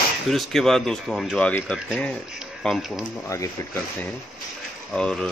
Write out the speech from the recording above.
फिर उसके बाद दोस्तों हम जो आगे करते हैं, पंप को हम आगे फिट करते हैं और।